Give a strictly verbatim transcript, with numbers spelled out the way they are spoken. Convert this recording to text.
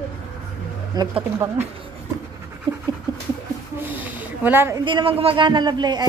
Nagpatimbang na. Wala, hindi naman gumagana, lovely. Ay,